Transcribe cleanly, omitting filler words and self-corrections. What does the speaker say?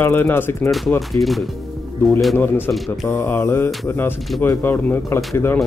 ആൾ നാസിക്കിനടുത്ത് work ചെയ്യുന്നുണ്ട്, ദൂലെ എന്ന് പറഞ്ഞ സ്ഥലത്ത്. അപ്പോൾ ആൾ നാസിക്കിൽ പോയപ്പോൾ അവിടെ നിന്ന് കളക്ട് ചെയ്താണ്.